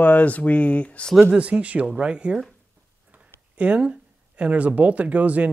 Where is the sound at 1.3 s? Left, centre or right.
Right.